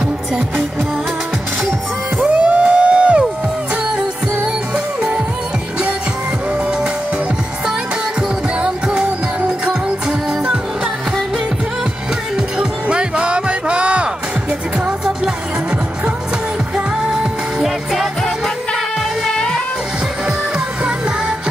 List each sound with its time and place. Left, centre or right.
2.2 s music: right
4.7 s music: centre
8.5 s music: centre
12.4 s music: centre
16.7 s music: centre
19.3 s music: centre
20.2 s music: centre